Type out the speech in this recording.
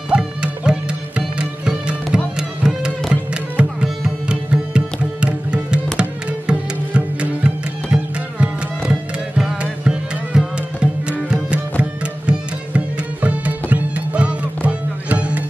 (no speech)